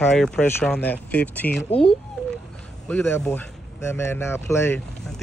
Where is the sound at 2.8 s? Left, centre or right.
Centre.